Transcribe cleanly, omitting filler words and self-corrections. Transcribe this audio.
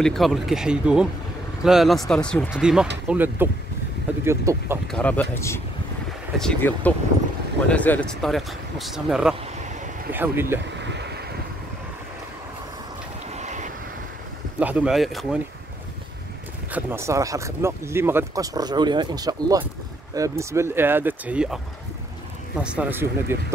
Les câbles كيحيدوهم، l'installation القديمة اولا الضوء، هادو ديال الضوء، الكهرباء، هادشي ديال الضوء. ولا زالت الطريق مستمرة بحول الله. لاحظوا معايا اخواني، خدمة الصراحة، الخدمة اللي ما غتبقاش نرجعوا لها ان شاء الله. بالنسبة لإعادة التهيئه، l'installation هنا ديال الضوء.